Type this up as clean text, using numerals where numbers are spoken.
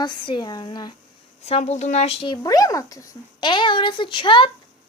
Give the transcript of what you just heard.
Nasıl yani? Sen bulduğun her şeyi buraya mı atıyorsun? Orası çöp.